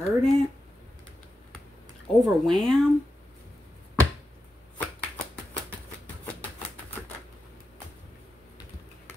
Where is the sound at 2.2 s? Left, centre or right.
Centre.